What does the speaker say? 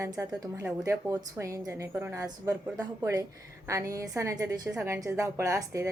तर तुम्हाला उद्या पोच होईन, जेणेकरून आज भरपूर धावपळ आहे आणि सणाच्या दिवशी सगळ्यांचीच धावपळ असते.